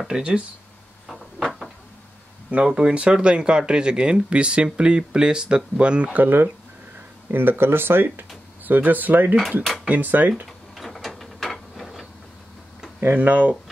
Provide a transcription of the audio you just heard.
Cartridges. Now to insert the ink cartridge again, we simply place the one color in the color side. So just slide it inside, and now